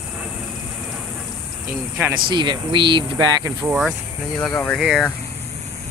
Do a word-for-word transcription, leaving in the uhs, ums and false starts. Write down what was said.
You can kind of see it weaved back and forth. Then you look over here.